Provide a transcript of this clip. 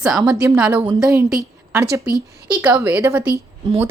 సామర్థ్యం నాలో ఉందా ఏంటి అని చెప్పి ఇక వేదవతి మూతి.